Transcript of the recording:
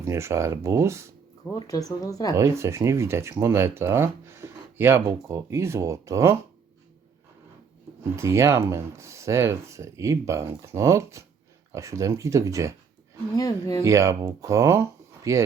Również arbuz. Kurczę, co za zrak. Oj, coś nie widać. Moneta, jabłko i złoto. Diament, serce i banknot. A siódemki to gdzie? Nie wiem. Jabłko,